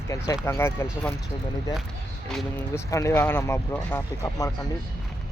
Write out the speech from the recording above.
ಕೆಲಸ ಇತ್ತು, ಹಂಗಾಗಿ ಕೆಲಸ ಬಂದು ಬಂದಿದ್ದೆ. ಇದು ಮುಗಿಸ್ಕೊಂಡು ಇವಾಗ ನಮ್ಮ ಬ್ರೋನ ಪಿಕಪ್ ಮಾಡ್ಕೊಂಡು.